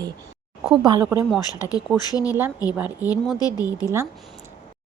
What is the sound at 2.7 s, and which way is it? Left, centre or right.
Speech, centre.